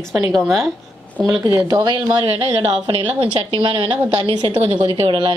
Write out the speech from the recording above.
Mix பண்ணிக்கோங்க. உங்களுக்கு இது துவையல் மாதிரி வேணால் இதோட ஆஃப் பண்ணிடலாம். கொஞ்சம் சட்னி மாதிரி வேணால் கொஞ்சம் தண்ணி சேர்த்து கொஞ்சம் கொதிக்க விடலாம்.